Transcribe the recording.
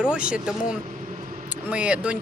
Дорожче, тому ми доньки.